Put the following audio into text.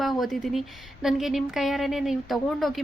ಓದಿದ್ದೀನಿ, ನನಗೆ ನಿಮ್ಮ ಕೈಯಾರೇ ನೀವು ತೊಗೊಂಡೋಗಿ.